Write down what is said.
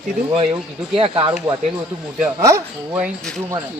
કીધું? ઓવે, એવું કીધું કે કાળું બોધેલું હતું મોઢે. હા? ઓવે, એમ કીધું મને.